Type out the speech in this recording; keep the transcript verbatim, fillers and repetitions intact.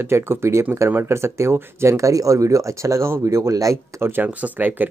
Chat को P D F में convert कर सकते हो। जानकारी और वीडियो अच्छा लगा हो, वीडियो को लाइक और चैनल को सब्सक्राइब कर।